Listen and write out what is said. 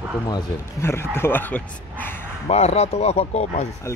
¿Qué podemos hacer? Más rato bajo ese. Más rato bajo a Comas.